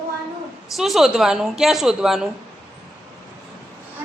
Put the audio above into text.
શું શોધવાનું? ક્યાં શોધવાનું?